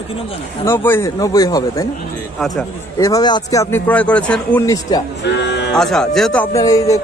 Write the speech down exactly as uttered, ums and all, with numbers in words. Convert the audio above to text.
নব্বই নব্বই হবে, তাই না? আচ্ছা, এভাবে আজকে আপনি ক্রয় করেছেন উনিশটা। আচ্ছা, যেহেতু আপনার এই যে।